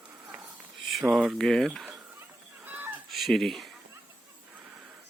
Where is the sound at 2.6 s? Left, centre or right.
Right.